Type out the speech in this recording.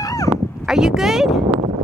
Are you good?